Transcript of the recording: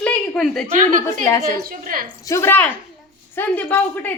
की कोणतं चिवणी पुसले असेल. शुभ्रा. शुभ्रा, संदीप भाऊ कुठे?